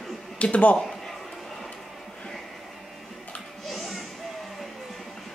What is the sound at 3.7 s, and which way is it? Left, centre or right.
Music, centre.